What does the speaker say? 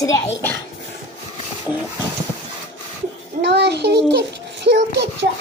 Today. No, he will get your.